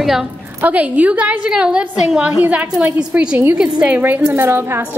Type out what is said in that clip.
Here we go. Okay, you guys are going to lip sync while he's acting like he's preaching. You can stay right in the middle, Pastor.